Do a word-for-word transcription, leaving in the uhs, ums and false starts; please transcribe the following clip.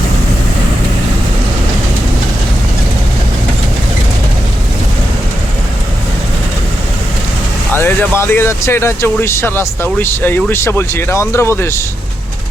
আর এই যে বাঁদিকে যাচ্ছে এটা হচ্ছে উড়িষ্যার রাস্তা, উড়িষ্যা, এই উড়িষ্যা বলছি, এটা অন্ধ্রপ্রদেশ।